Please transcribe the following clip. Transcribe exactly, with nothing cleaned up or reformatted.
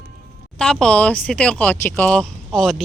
Tapos, ito yung kotse ko, Audi.